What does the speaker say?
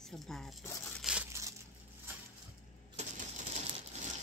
Sa batok.